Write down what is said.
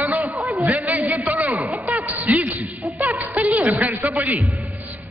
Δεν έχετε το λόγο. Εντάξει. Λήξεις. Εντάξει, τελείωσε. Ευχαριστώ πολύ.